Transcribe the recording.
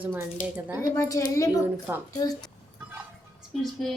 Monday కదా. ఇది మా చెల్లి book. Uniform. Speed speed.